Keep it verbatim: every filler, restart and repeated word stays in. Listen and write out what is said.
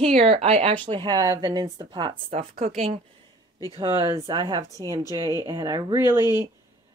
Here, I actually have an Instapot stuff cooking because I have T M J and I really